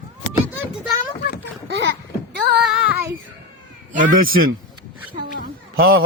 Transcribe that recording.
Bir dur, dudağımı patlat. Dur. Ebesin. Tamam. Ha.